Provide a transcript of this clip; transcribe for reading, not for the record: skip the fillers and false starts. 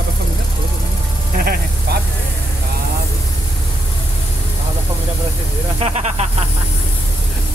A família toda, né? Cabe? Cabe. Carro da família brasileira.